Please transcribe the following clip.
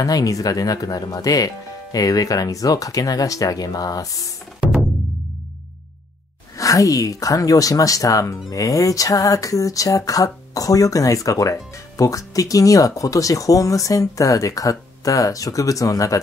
い水が出なくなるまで、上から水をかけ流してあげます。はい、完了しました。めちゃくちゃかっこよくないですか、これ。僕的には今年ホームセンターで買った植物の中